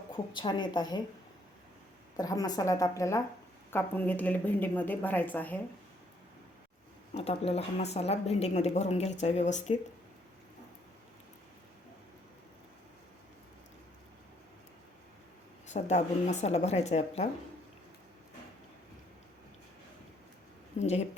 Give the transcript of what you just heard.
खूप छान येत आहे. तर हा मसाला आता आपल्याला कापून घेतलेल्या भेंडीमध्ये भरायचा आहे. आता आपल्याला हा मसाला भेंडीमध्ये भरून घ्यायचा आहे व्यवस्थित. असा दाबून मसाला भरायचा आहे आपला, म्हणजे हे.